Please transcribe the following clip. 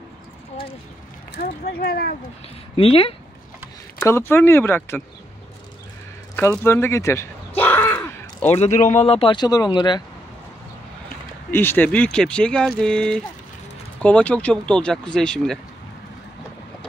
Kalıpları ben aldım. Niye? Kalıpları niye bıraktın? Kalıplarını da getir. Orada drone vallahi parçalar onları. İşte büyük kepçeye geldi. Kova çok çabuk dolacak Kuzey şimdi.